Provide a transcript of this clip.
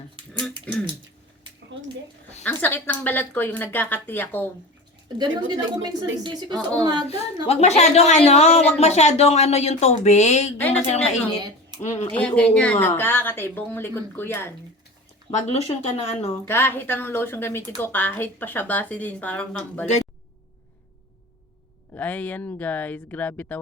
Ako hindi. Ang sakit ng balat ko, yung nagkakati ako. Ganun din ako minsan sisi ko sa umaga. Wag masyadong ano, wag masyadong ano yung tubig. Yung masyadong Ay, natingnan mo. mainit. Ay, oo Ayan, ganyan. nga. Nagkakati. Buong likod ko yan. Mag-lotion ka ng ano. Kahit anong lotion gamitin ko, kahit pa siya Vaseline, parang kang balat. Ayan guys, grabe.